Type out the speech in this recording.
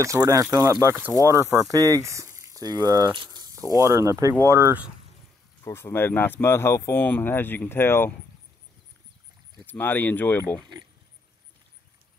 So we're down here filling up buckets of water for our pigs to put water in their pig waters. Of course, we made a nice mud hole for them, and as you can tell, it's mighty enjoyable.